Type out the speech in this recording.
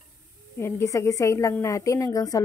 Yan, gisa-gisahin lang natin hanggang sa